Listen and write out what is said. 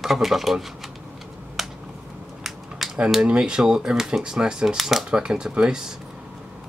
Cover back on. And then you make sure everything's nice and snapped back into place.